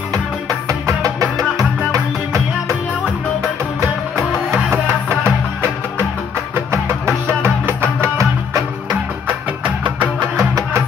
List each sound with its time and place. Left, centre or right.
0.7 s music: right
4.2 s music: centre
6.5 s music: right